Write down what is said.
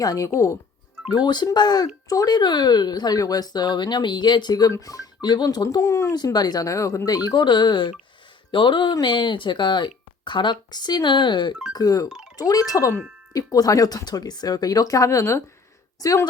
아니고 요 신발 쪼리를 사려고 했어요. 왜냐면 이게 지금 일본 전통 신발이잖아요. 근데 이거를 여름에 제가 가락신을 그 쪼리처럼 입고 다녔던 적이 있어요. 그러니까 이렇게 하면은 수영장